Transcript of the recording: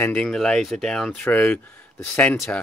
Sending the laser down through the center.